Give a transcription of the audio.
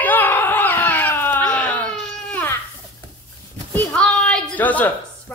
He hides in the box. Joseph.